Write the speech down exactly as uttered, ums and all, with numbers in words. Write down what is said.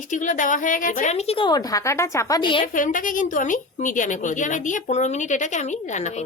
মিষ্টিগুলো দেওয়া হয়ে গেছে। এবারে আমি কি করবো, ঢাকাটা চাপা দিয়ে ফ্লেমটাকে কিন্তু আমি মিডিয়ামে করে মিডিয়ামে দিয়ে পনেরো মিনিট এটাকে আমি রান্না করবো।